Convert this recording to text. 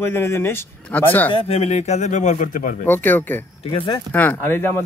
প্রয়োজনীয় জিনিস, আচ্ছা। বাড়িতে ফ্যামিলির কাজে ব্যবহার করতে পারবে। ওকে ওকে, ঠিক আছে। হ্যাঁ। আর এই যে আমাদের।